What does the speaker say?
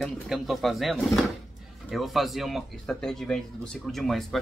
Que eu não tô fazendo, eu vou fazer uma estratégia de venda do ciclo de mães, que eu